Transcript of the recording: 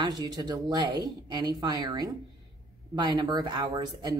you to delay any firing by a number of hours and